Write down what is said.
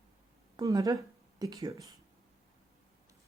Bunları dikiyoruz.